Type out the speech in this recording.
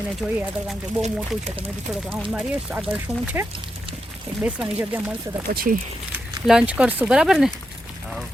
એને જોઈએ આગળ, કારણ કે બહુ મોટું છે, તો મેં થોડોક રાઉન્ડ મારીએ આગળ શું છે. એક બેસવાની જગ્યા મળશે તો પછી લંચ કરશું, બરાબર ને?